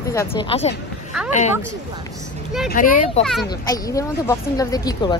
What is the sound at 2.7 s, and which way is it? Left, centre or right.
Speech, left.